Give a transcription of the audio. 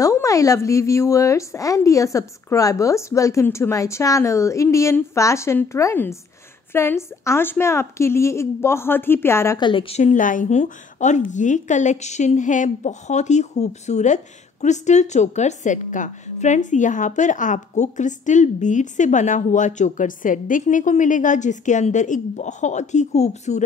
Hello my lovely viewers and dear subscribers, welcome to my channel Indian Fashion Trends. Friends, आज मैं आपके लिए एक बहुत ही प्यारा कलेक्शन लाई हूँ और ये कलेक्शन है बहुत ही खूबसूरत क्रिस्टल चोकर सेट का। फ्रेंड्स, यहाँ पर आपको क्रिस्टल बीड से बना हुआ चोकर सेट देखने को मिलेगा, जिसके अंदर एक बहुत ही खूबसूरत।